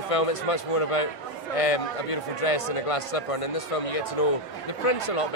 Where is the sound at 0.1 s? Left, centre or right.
Left.